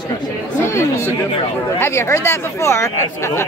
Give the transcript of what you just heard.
Have you heard that before?